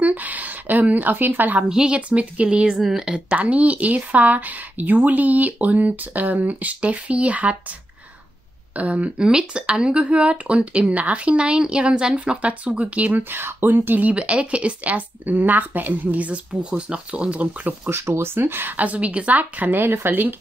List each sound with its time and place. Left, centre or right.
0.0 s a sound: right
1.7 s speech: centre
2.0 s speech: right
2.8 s speech: centre
3.3 s a woman's voice: right
8.7 s speech: right
13.3 s a woman's voice: right
17.8 s speech: right
18.8 s a woman's voice: right